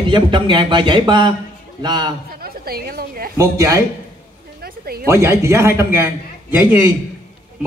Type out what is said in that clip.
Trị giá 100.000 và giải ba là một giải, mỗi giải trị giá 200.000. Giải nhì.